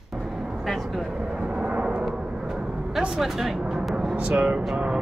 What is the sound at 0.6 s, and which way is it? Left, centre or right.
Speech, centre.